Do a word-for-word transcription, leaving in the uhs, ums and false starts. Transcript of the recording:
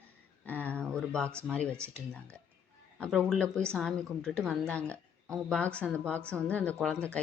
ஒரு பாக்ஸ் மாதிரி வச்சுட்டு இருந்தாங்க. அப்புறம் உள்ளே போய் சாமி கும்பிட்டுட்டு வந்தாங்க. அவங்க பாக்ஸ் அந்த பாக்ஸை வந்து அந்த குழந்த கை.